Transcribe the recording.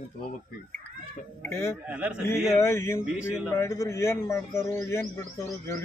ಈಗ ಹಿಂದೆ ಮಾಡಿದ್ರೆ ಏನು ಮಾಡ್ತಾರೋ ಏನು ಬಿಡ್ತಾರೋ ದೇವ್ರಿಗೆ.